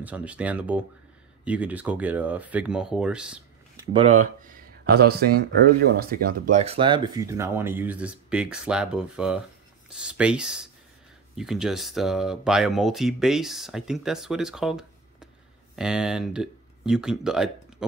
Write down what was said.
It's understandable. You can just go get a Figma horse. But as I was saying earlier when I was taking out the black slab, if you do not want to use this big slab of space, you can just buy a multibase. I think that's what it's called. And you can,